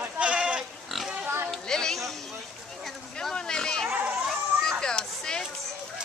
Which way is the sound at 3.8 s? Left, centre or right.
Right.